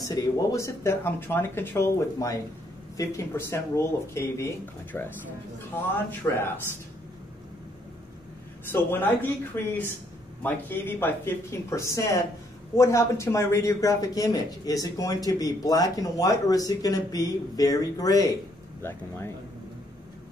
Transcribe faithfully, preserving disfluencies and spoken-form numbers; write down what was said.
What was it that I'm trying to control with my fifteen percent rule of K V? Contrast. Contrast. So when I decrease my K V by fifteen percent, what happened to my radiographic image? Is it going to be black and white or is it going to be very gray? Black and white.